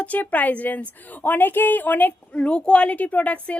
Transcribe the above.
হচ্ছে price range. অনেকেই অনেক low quality product sell.